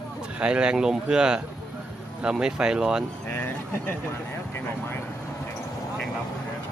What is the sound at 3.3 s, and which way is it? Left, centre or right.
Speech, left.